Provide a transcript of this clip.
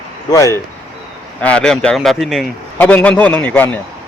ด้วย เริ่มจากลำดับที่หนึ่งเอาเบิ่ง control ตรงนี้ก่อนเนี่ย